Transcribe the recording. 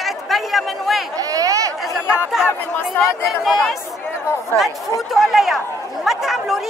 بيا من وين؟ إذا ما بتعرفوا مصادر الناس ما تفوتوا عليها وما تعملوا.